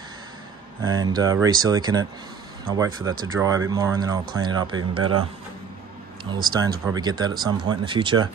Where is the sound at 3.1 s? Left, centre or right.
Centre.